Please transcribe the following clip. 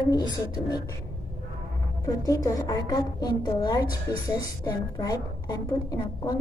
Easy to make. Potatoes are cut into large pieces, then fried and put in a.